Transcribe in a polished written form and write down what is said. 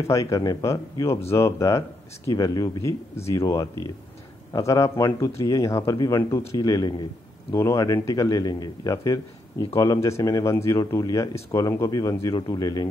Simplify करने पर you observe that इसकी वैल्यू भी 0 आती है। अगर आप 1 2 3 है, यहाँ पर भी 1 2 3 ले लेंगे, दोनों आइडेंटिकल ले लेंगे, या फिर ये कॉलम जैसे मैंने 1 0 2 लिया, इस कॉलम को भी 1 0 2 ले लेंगे।